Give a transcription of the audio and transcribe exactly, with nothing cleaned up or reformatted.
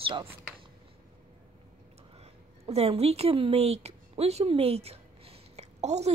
Stuff. Then we can make we can make all the